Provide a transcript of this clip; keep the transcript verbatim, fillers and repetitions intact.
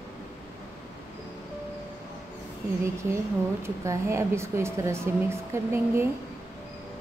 ये देखिए हो चुका है। अब इसको इस तरह से मिक्स कर लेंगे।